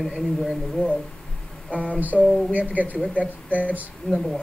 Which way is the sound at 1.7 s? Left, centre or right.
Right.